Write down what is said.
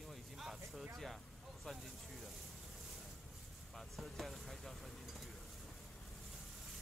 因为已经把车价算进去了，把车价的开销算进去了。